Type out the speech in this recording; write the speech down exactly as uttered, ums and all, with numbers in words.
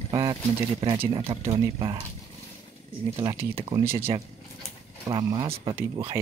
Dapat menjadi perajin atap daun nipah. Ini telah ditekuni sejak lama seperti Ibu.